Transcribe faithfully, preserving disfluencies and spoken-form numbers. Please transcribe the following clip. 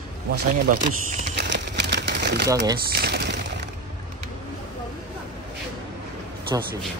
Kemasannya bagus. Tiga guys. Jos ini.